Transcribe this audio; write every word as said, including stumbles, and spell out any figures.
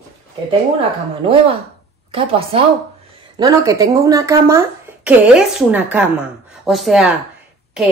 Que tengo una cama nueva. ¿Qué ha pasado? No, no, que tengo una cama que es una cama. O sea, que